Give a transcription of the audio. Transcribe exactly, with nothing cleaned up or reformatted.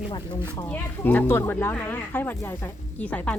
หวัดลงคอแต่ตรวจหมดแล้วนะไข้หวัดใหญ่สายกี่สายพันธุ์